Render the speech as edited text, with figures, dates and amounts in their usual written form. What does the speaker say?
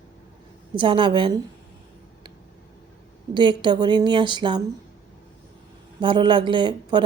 জানাবেন। দু একটা করে নিয়ে আসলাম, ভালো লাগলে পরে।